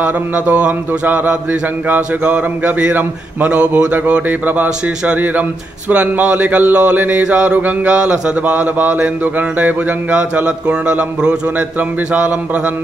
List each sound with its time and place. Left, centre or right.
0.0 s mantra: centre